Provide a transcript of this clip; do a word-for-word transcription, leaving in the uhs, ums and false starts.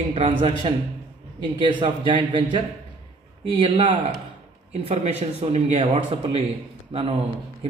Transaction in case of joint venture. ಈ ಎಲ್ಲ informations ನಿಮಗೆ ವಾಟ್ಸಪ್ಪಲ್ಲಿ ನಾನು.